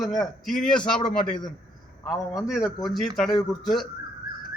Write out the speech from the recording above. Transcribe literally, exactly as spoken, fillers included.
தீனியே சாப்பிட மாட்டேங்குதுன்னு. அவன் வந்து இதை கொஞ்சி தடவி கொடுத்து.